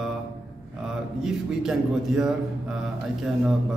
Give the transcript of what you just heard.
If we can go there, I can.